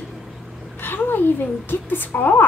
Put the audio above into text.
How do I even get this off?